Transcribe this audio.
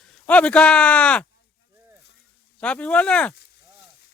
ઓ ભીખા, ચા પીવો ને?